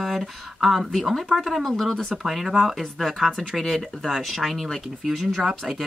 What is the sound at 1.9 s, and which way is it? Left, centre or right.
Speech, centre.